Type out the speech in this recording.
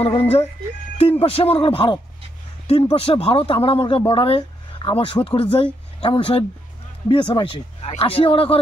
মনে করেন যে তিন পাশে মনে করেন ভারত, তিন পাশে ভারত, আমরা মনে করেন বর্ডারে আমার শোধ করে যাই, এমন সাহেব বিএসএফ আসি ওরা করে।